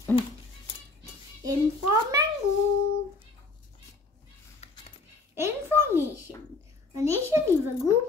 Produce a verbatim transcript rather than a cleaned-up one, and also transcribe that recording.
N for mango. N for nation. A nation is a group.